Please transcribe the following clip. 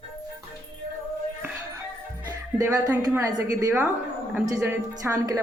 देवाला thank you म्हणायचं की देवा, आमची जर्नी छान केल्या.